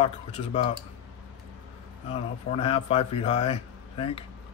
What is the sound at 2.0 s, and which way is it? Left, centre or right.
Speech, centre.